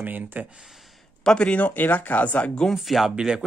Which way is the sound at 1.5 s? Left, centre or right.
Left.